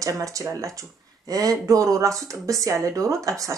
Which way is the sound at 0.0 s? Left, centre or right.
Right.